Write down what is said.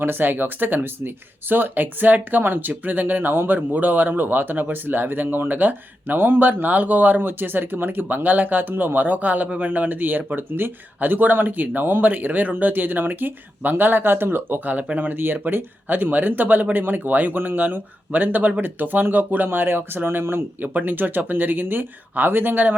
కొనసాగే అవకాశం కనిపిస్తుంది. సో ఎగ్జాక్ట్గా మనం చెప్పిన విధంగానే నవంబర్ 3వ వారంలో వాతావరణ పరిస్థితులు ఆ విధంగా ఉండగా, నవంబర్ 4వ వారం వచ్చేసరికి మనకి బంగాళాఖాతంలో మరొక అల్పపీడనం అనేది ఏర్పడుతుంది. అది కూడా మనకి నవంబర్ 22వ తేదీన మనకి బంగాళాఖాతంలో ఒక అల్పపీడనం అనేది ఏర్పడి అది మరింత బలపడి మనకి వాయుగుండంగాను, మరింత బలపడి తుఫానుగా కూడా మారే అవకాశాలు ఉన్నాయి. మనం ఎప్పటి నుంచో చెప్పడం జరిగింది. ఆ విధంగానే.